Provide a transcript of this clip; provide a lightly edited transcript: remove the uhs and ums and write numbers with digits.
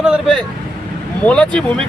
तर्फे मोलाची भूमिका.